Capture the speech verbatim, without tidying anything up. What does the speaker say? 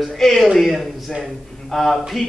Aliens and uh, people.